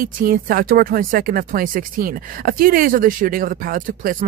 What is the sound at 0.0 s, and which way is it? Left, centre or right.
Speech, right.